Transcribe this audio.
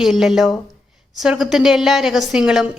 ഇല്ലല്ലോ. സ്വർഗത്തിന്റെ എല്ലാ രഹസ്യങ്ങളും.